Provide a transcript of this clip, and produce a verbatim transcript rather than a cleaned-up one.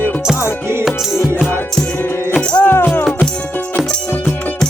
বাকি কি আছে?